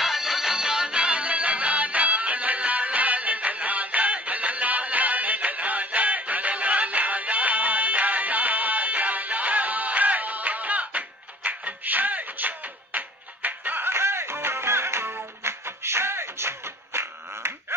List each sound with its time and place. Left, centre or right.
0.0 s music: centre; by 13.8 s right
13.8 s music: right